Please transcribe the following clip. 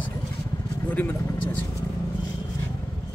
Norimana panchayat.